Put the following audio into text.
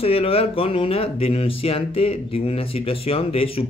A dialogar con una denunciante de una situación de su.